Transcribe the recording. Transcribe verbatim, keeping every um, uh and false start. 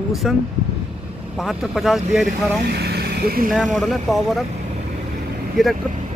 Ferguson बहत्तर पचास D I दिखा रहा हूँ, जो कि नया मॉडल है, पावर अप। ये ट्रैक्टर।